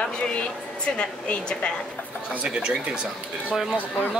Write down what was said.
Luxury tuna in Japan. Sounds like a drinking song. 뭘 먹어?